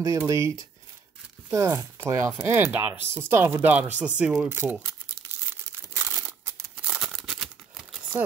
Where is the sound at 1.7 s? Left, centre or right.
Right.